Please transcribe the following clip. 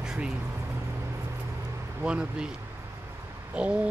Tree, one of the